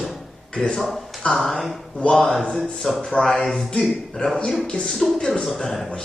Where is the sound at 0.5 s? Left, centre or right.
Centre.